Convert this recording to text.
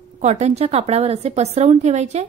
कॉटनच्या कापडावर असे पसरवून ठेवायचे.